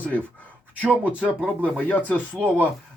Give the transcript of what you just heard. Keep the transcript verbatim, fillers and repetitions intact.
В чому це проблема? Я це слово.